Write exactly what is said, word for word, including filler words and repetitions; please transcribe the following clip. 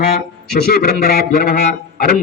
శశి పురంధరాభ్య నమః. అరుణ్.